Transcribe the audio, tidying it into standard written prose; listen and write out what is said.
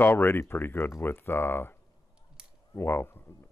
Already pretty good with, well,